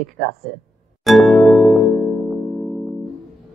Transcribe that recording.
Gasse.